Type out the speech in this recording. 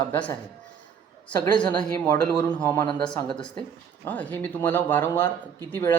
अभ्यास आहे. सगळेजण हे मॉडेलवरून हवामान अंदाज सांगत असते. हे मी तुम्हाला वारंवार किती वेळा.